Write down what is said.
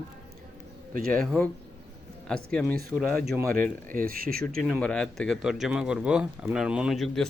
তো যাই হোক, আজকে আমি সূরা জুমারের 66 নম্বর আয়াত থেকে তর্জমা করব। আপনার মনোযোগ দিয়ে।